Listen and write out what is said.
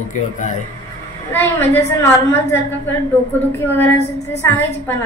किंवा काय? नाही, म्हणजे असं नॉर्मल जर का काही डोकंदुखी वगैरे असेल तर सांगायची, पण.